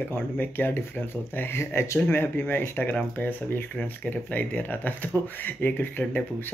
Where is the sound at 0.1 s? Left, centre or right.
Left.